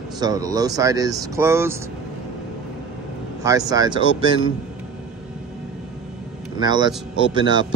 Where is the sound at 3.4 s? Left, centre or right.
Centre.